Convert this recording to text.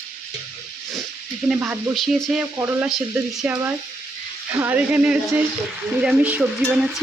এখানে ভাত বসিয়েছে, করলা সেদ্ধ দিচ্ছে আবার। আর এখানে হচ্ছে নিরামিষ সবজি বানাচ্ছে।